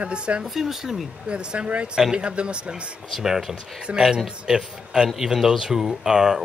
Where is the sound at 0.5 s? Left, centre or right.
Centre.